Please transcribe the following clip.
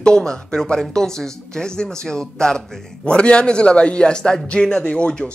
Toma, pero para entonces ya es demasiado tarde. Guardianes de la Bahía está llena de hoyos.